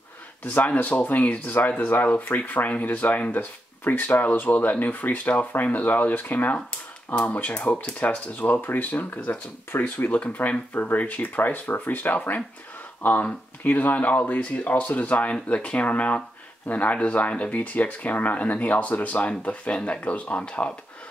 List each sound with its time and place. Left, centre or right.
0.4 s speech: left
12.2 s speech: centre
13.0 s speech: left